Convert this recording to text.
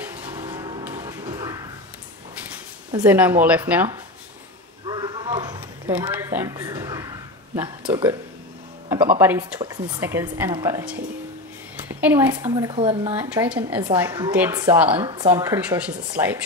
Is there no more left now? Okay, thanks. Nah, it's all good. I've got my buddy's Twix and Snickers and I've got a tea. Anyways, I'm going to call it a night. Drayton is like dead silent, so I'm pretty sure she's asleep.